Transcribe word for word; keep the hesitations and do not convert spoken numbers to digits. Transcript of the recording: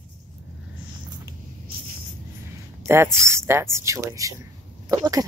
That's that situation. But look at